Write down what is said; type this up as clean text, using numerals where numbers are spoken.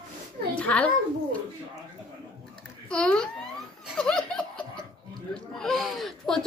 ঝাল।